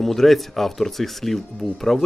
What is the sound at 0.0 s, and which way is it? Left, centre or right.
Speech, centre.